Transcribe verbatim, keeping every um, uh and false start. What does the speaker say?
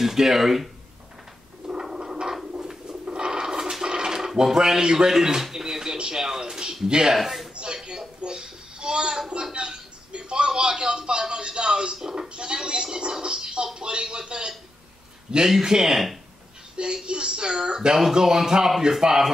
Gary. Well, Brandon, you ready to? Give me a good challenge. Yes. Wait a second. Before I walk out, before I walk out with five hundred dollars, can I at least get some Jell pudding with it? Yeah, you can. Thank you, sir. That will go on top of your five hundred.